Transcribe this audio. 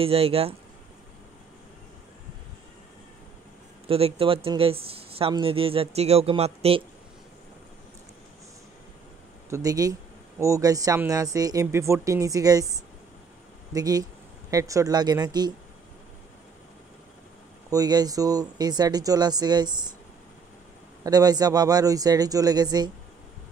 জায়গা। তো দেখতে পাচ্ছেন গাইস, সামনে দিয়ে যাচ্ছি কাউকে মারতে। তো দেখি ও গাইস সামনে আছে, MP40 নিচে গাইস, দেখি হেডশট লাগে নাকি। কই গাইস, ও এই সাইডে চলে আসছে গাইস। আরে ভাই সাহেব আবার ওই সাইডে চলে গেছে।